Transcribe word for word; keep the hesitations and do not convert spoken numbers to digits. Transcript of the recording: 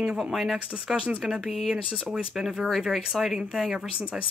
Of what my next discussion is going to be, and it's just always been a very, very exciting thing ever since I